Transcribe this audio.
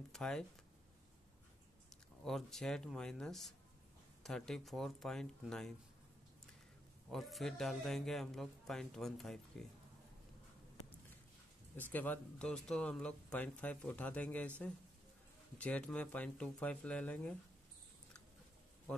5 और Z minus 34.9 और फिर डाल देंगे हम लोग 0.15 की। इसके बाद दोस्तों हम लोग 0.5 उठा देंगे इसे, Z में 0.25 ले लेंगे। और।